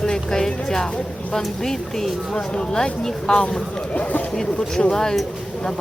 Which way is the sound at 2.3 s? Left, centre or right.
Left.